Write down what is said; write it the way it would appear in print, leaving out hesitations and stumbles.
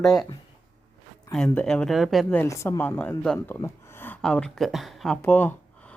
അവരുടെ പേര് എൽസമ്മാന്നോ എന്താണെന്ന് തോന്നുന്നു അവർക്ക്. അപ്പോൾ.